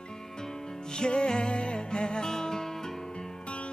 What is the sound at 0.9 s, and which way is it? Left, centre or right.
Music, left.